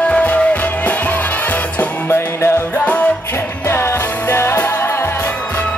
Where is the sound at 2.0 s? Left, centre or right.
Left.